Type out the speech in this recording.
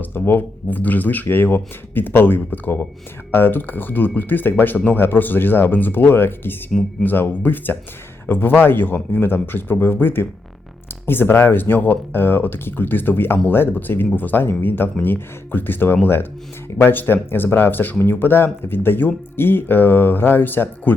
Вовк був дуже злий, що я його підпалив випадково. А тут ходили культисти, як бачите, одного я просто зарізаю бензопилою, як якийсь, ну, не знаю, вбивця. Вбиваю його, він мене там щось пробує вбити. І забираю з нього отакий культистовий амулет, бо це він був останнім, він дав мені культистовий амулет. Як бачите, я забираю все, що мені випадає, віддаю і граюся.